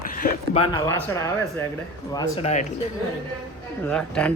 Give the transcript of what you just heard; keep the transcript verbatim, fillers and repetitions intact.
બાના વાસડા આવે છે આગળ, વાસડા એટલે. ટાન.